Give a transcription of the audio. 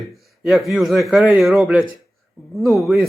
Як в Южній Кореї роблять, ну,